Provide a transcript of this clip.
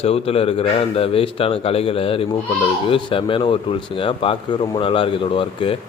செவுத்துல இருக்கிற அந்த வேஸ்ட்டான களைகளை ரிமூவ் பண்ணுறதுக்கு செம்மையான ஒரு டூல்ஸுங்க. பார்க்கவே ரொம்ப நல்லா இருக்குது இதோட ஒர்க்கு.